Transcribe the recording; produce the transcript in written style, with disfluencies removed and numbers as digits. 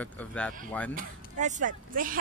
Of that one. That's what. They